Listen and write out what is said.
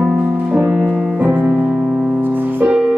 (no speech)